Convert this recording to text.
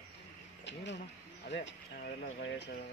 ಏನಣ್ಣ, ಅದೇ ಅದೆಲ್ಲ ವಯಸ್ಸು.